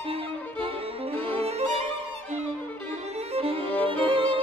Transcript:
(no speech)